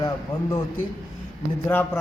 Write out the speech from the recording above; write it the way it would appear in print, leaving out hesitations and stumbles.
बंद होतील. निद्रा.